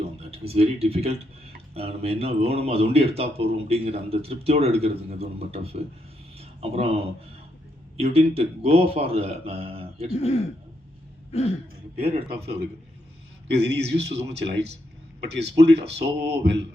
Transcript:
On that it's very difficult. நம்ம என்ன வேணுமோ அது ஒண்டி எடுத்தால் போதும் அப்படிங்கிற அந்த திருப்தியோடு எடுக்கிறதுங்கிறது ரொம்ப டஃப்பு. அப்புறம் you didn't go for பேர் டஃப் அவருக்கு, because he is used to so much lights, but he's pulled it off so well.